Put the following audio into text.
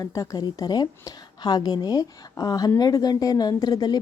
ಅಂತ ಕರೀತಾರೆ. ಹಾಗೆಯೇ 12 ಗಂಟೆ ನಂತರದಲ್ಲಿ.